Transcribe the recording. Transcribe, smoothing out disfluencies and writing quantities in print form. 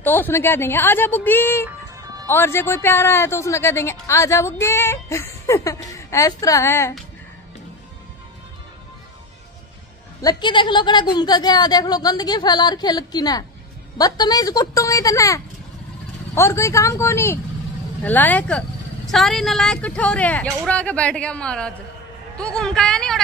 तो उसने कह देंगे आजा बुग्गी, और जे कोई प्यारा है तो उसने कह देंगे आजा बुग्गी। इस तरह है। लक्की देख लो कड़ा घूम कर गया, देख लो गंदगी फैला रखी है लक्की ने। बदतमीज कुट्टूंगी तने, और कोई काम को नहीं। लायक सारे नालायक इकट्ठे हो रहे हैं। या उरा के बैठ गया महाराज, तू घूम के आया नहीं?